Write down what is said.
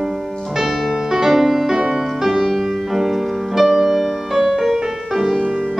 (no speech)